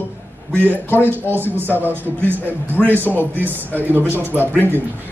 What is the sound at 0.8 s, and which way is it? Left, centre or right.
Speech, left.